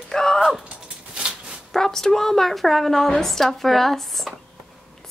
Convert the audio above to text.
Cool. Props to Walmart for having all this stuff for us.